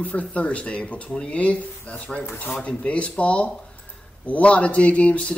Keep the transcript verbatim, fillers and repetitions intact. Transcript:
For Thursday, April twenty-eighth. That's right, we're talking baseball. A lot of day games today.